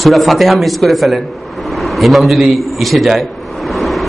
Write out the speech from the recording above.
সূরা ফাতিহা miss করে ফেলেন, ইমাম যদি ইসে যায়।